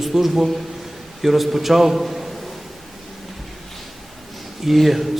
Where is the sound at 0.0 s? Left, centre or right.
Centre.